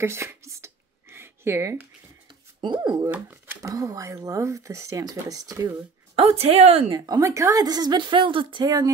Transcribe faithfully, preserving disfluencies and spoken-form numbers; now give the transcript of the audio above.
First. Here. Ooh. Oh, I love the stamps for this too. Oh, Taehyung! Oh my god, this has been filled with Taehyung.